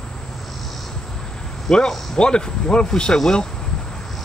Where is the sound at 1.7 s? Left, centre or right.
Centre.